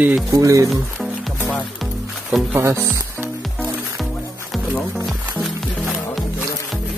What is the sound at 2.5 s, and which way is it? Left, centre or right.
Speech, right.